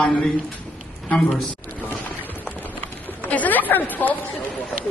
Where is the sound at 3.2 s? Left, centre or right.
Left.